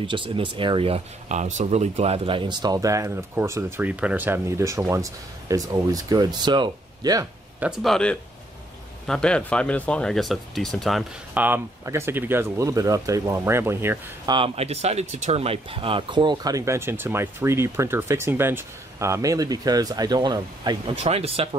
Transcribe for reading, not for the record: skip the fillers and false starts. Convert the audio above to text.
Just in this area. So really glad that I installed that. And then of course with the 3D printers, having the additional ones is always good. So yeah, that's about it. Not bad, 5 minutes long. I guess that's a decent time. I guess I give you guys a little bit of update while I'm rambling here. I decided to turn my coral cutting bench into my 3D printer fixing bench, mainly because I don't want to, I'm trying to separate.